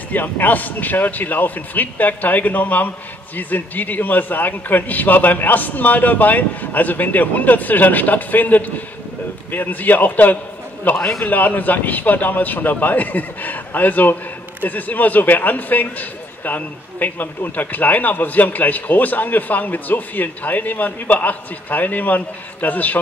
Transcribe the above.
Die am ersten Charity-Lauf in Friedberg teilgenommen haben. Sie sind die, die immer sagen können, ich war beim ersten Mal dabei. Also wenn der 100. dann stattfindet, werden Sie ja auch da noch eingeladen und sagen, ich war damals schon dabei. Also es ist immer so, wer anfängt, dann fängt man mitunter klein an, aber Sie haben gleich groß angefangen mit so vielen Teilnehmern, über 80 Teilnehmern. Das ist schon